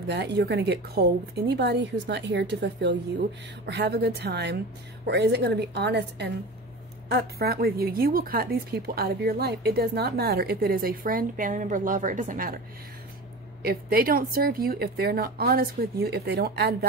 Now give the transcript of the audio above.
That you're going to get cold with anybody who's not here to fulfill you or have a good time or isn't going to be honest and upfront with you. You will cut these people out of your life. It does not matter if it is a friend, family member, lover, it doesn't matter. If they don't serve you, if they're not honest with you, if they don't add